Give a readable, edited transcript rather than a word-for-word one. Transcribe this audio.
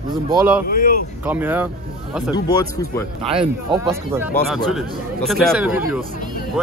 Wir sind Baller, kamen hierher. Was denn? Du ballst Fußball. Nein, auch Basketball. Basketball. Ja, natürlich. Das Kennst du deine Videos?